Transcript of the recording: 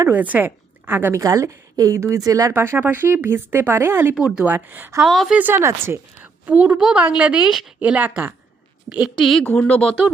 রয়েছে। আগামীকাল এই দুই জেলার পাশাপাশি ভিজতে পারে আলিপুরদুয়ার। হাওয়া অফিস জানাচ্ছে, পূর্ব বাংলাদেশ এলাকা একটি ঘূর্ণবত।